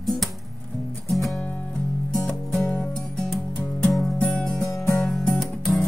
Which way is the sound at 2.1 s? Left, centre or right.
Centre.